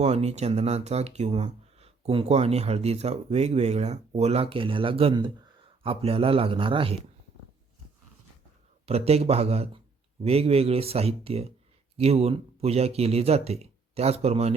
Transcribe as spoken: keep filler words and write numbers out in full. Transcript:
आणि चंदनाचा किंवा कुंकू आणि हळदीचा वेगवेगळा ओला केलेला गंध आपल्याला लागणार आहे. प्रत्येक भागात वेगवेगळे साहित्य घेऊन पूजा केली जाते. त्याचप्रमाणे.